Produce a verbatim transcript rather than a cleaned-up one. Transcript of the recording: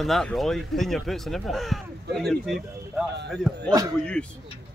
On that, bro. You clean your boots and everything. Clean your teeth. Multiple use.